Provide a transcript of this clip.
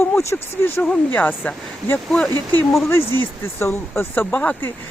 Комочок свіжого м'яса, який могли з'їсти собаки.